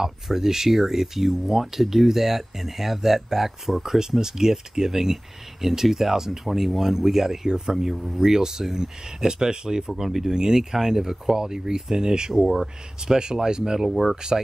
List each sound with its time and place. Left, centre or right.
0.0 s speech: centre
10.0 s speech: centre
10.3 s speech: centre